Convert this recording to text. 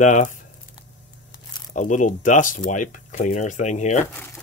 Enough, a little dust wipe cleaner thing here.